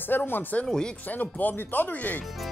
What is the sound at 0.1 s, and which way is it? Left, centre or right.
Speech, left.